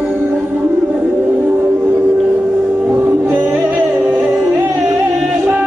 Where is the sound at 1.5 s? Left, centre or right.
Right.